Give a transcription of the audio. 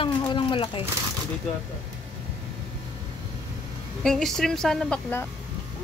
Walang malaki. Dito ata. Yung stream sana bakla.